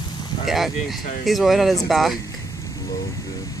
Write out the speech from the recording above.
Yeah, he's rolling on his back. Low, dude.